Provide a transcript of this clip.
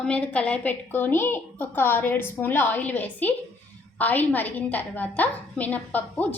మీద కళాయి పెట్టుకొని ఒక 6-7 స్పూన్ల ఆయిల్ వేసి, ఆయిల్ మరిగిన తర్వాత మినప్పప్పు,